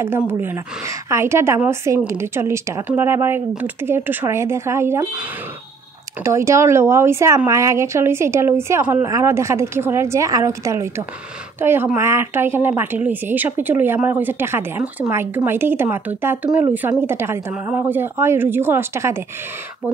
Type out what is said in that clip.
একদম ভুলিও না। আর এটার দামও সেম কিন্তু 40 টাকা। তোমরা আবার দূর থেকে একটু সরাইয়া দেখাইলাম। তো এটাও লওয়া হইছে, আর মায়ে আগে একটা লইছে, এটা লইছে, এখন আরও দেখা দেখি করে যে আরও কিতা লইতো। তো এই দেখো, মায়ে একটা এখানে বাটি লইছে, এই সব কিছু লইয়া আমার কইছে টেকা দে। আমি কইছি, মাই গো মাই, ইতা কিতা মাতো, ইতা তুমিও লইছো, আমি কিতা টেকা দিতাম? আমার কইছে, ওই রুজি খরচ টেকা দে।